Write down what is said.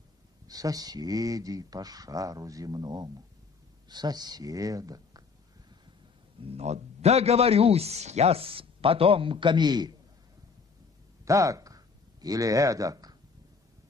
Соседей по шару земному, соседок. Но договорюсь я с потомками, так или эдак.